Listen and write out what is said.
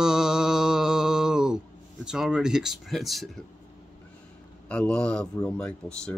It's already expensive. I love real maple syrup.